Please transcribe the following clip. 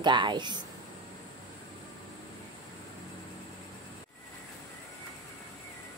Guys.